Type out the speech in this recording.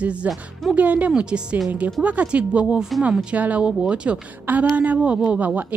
Mugende mu kisenge, kuba kati ggwe w'ovuma mukyala wo bw'otyo, abaana bo oba obawa.